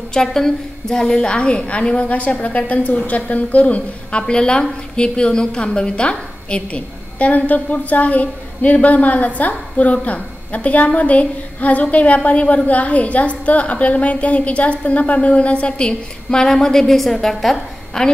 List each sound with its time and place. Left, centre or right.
0.1 s a woman's voice: centre